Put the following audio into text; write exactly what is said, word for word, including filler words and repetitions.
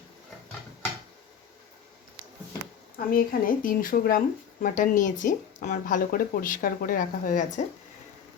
আমি এখানে তিনশো গ্রাম মাটন নিয়েছি, আমার ভালো করে পরিষ্কার করে রাখা হয়ে গেছে।